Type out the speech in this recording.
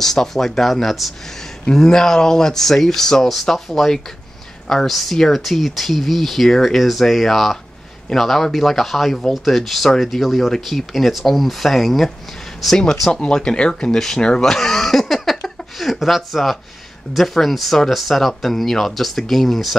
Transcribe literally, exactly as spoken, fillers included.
Stuff like that, and that's not all that safe. So stuff like our C R T T V here is a, uh, you know, that would be like a high voltage sort of dealio to keep in its own thing. Same with something like an air conditioner, but, but that's a different sort of setup than, you know, just the gaming setup.